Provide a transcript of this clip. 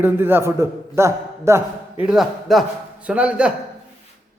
ఉంది దా ఫుడ్, దా దా ఇడురా దా సోనాలి దా.